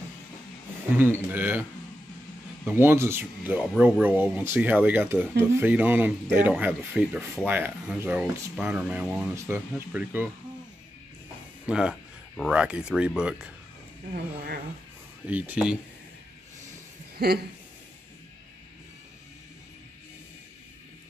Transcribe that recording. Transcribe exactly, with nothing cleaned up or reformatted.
Yeah. The ones that's the real, real old ones, see how they got the, the Mm-hmm. feet on them? They Yeah. don't have the feet, they're flat. There's our old Spider-Man one and stuff. That's pretty cool. Uh, Rocky three book. Oh, wow. E T.